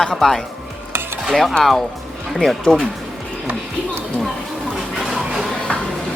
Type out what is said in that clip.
เข้าไป แล้วเอาข้าวเหนียวจุ่ม